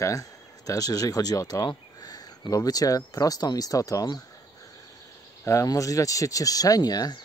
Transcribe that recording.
Też, jeżeli chodzi o to, bo bycie prostą istotą umożliwia ci się cieszenie.